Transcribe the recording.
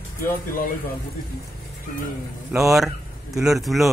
Ya diloloi bawang putih di Lur, dulur-dulur.